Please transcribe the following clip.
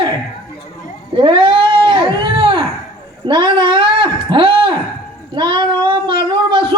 ಏ. ಯಾರು? ನಾನ? ಹಾ. ನಾನು ಮರನೂರ್ ಬಸ್ಸು.